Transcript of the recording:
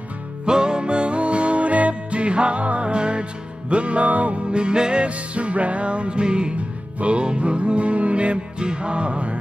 Full moon, empty heart, the loneliness surrounds me. Full moon, empty heart.